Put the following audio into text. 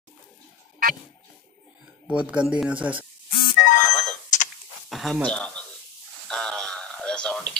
बहुत गंदी नशा। अहमद। अहमद। हाँ, sound.